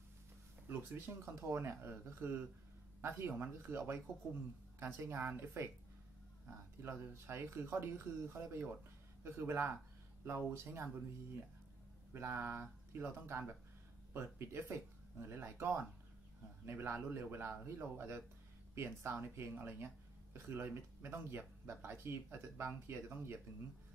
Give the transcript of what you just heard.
Loop Switching Control เนี่ยเออก็คือหน้าที่ของมันก็คือเอาไว้ควบคุมการใช้งานเอฟเฟกต์ ที่เราจะใช้คือข้อดีก็คือข้อได้ประโยชน์ ก็คือเวลาเราใช้งานบนเวทีเนี่ย เวลาที่เราต้องการแบบเปิดปิดเอฟเฟกต์หลาย ๆ ก้อน ในเวลารวดเร็วเวลาที่เราอาจจะเปลี่ยน sound ในเพลงอะไรเงี้ย ก็คือเราไม่ต้องเหยียบแบบหลายทีอาจจะบางทีอาจจะต้องเหยียบถึง